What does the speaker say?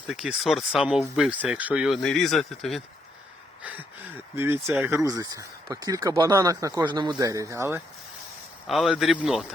Такий сорт самовбивця, якщо його не різати, то він, дивіться, як грузиться. По кілька бананок на кожному дереві, але дрібнота.